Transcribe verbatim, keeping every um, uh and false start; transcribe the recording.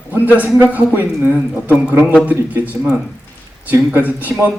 혼자 생각하고 있는 어떤 그런 것들이 있겠지만 지금까지 팀원.